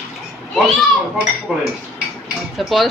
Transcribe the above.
আচ্ছা, পরে।